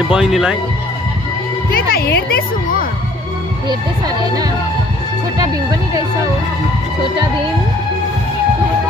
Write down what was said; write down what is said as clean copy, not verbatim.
बहिनीलाई। त्यही त हेर्दैछु म। हेर्दैछ अरे होइन। छोटा भीम पनि रहेछ हो, छोटा भीम।